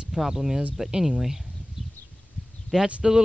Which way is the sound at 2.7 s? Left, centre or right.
Centre.